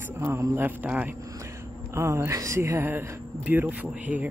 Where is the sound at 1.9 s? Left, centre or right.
Right; by 4.3 s centre.